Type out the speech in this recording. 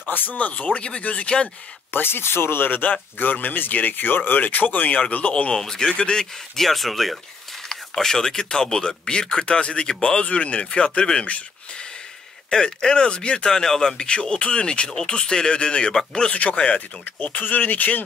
Aslında zor gibi gözüken basit soruları da görmemiz gerekiyor. Öyle çok önyargılı da olmamamız gerekiyor dedik. Diğer sorumuza geldik. Aşağıdaki tabloda bir kırtasiyedeki bazı ürünlerin fiyatları verilmiştir. Evet, en az bir tane alan bir kişi 30 ürün için 30 TL ödediğine göre. Bak burası çok hayati Tonguç. 30 ürün için